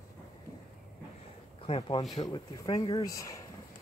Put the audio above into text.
Clamp onto it with your fingers.